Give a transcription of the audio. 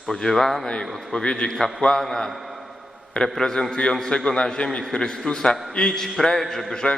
Spodziewanej odpowiedzi kapłana reprezentującego na ziemi Chrystusa: idź precz, grzechu.